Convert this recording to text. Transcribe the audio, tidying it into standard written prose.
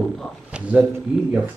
ZEF.